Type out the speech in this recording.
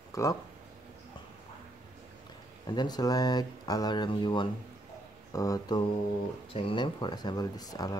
Clock, and then select alarm you want to change name. For example, this alarm.